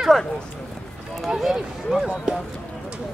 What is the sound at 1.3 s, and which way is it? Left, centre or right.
Run, centre.